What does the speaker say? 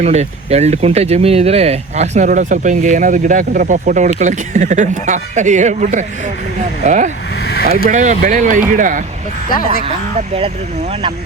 ನೋಡಿ, 2 ಕುಂಟೆ ಜಮೀನು ಇದ್ರೆ ಹಾಸನ ರೋಡಲ್ಲಿ ಸ್ವಲ್ಪ ಹಿಂಗೆ ಏನಾದ್ರು ಗಿಡ ಹಾಕೊಂಡ್ರಪ್ಪ ಫೋಟೋ ಹೊಡ್ಕೊಳಕ್ಕೆ ಅಂತ ಹೇಳ್ಬಿಟ್ರೆ ಅಲ್ಲಿ ಬೆಳೆಯಲ್ವಾ ಈ ಗಿಡ? ಹಂಗ ಬೆಳೆದ್ರು ನಮ್.